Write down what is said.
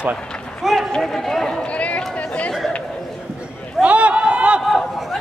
Play.